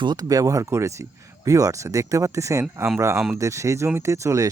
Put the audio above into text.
ওষুধ ব্যবহার করেছি। ভিউয়ার্স, দেখতে পাচ্ছেন আমরা আমাদের সেই জমিতে চলে।